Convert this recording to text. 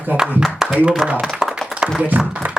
ದೈವ ಬಲ ಟಿಕೆಟ್.